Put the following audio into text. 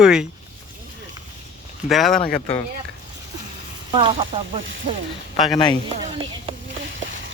ওই দেখা যায় না তো, পাকে নাই।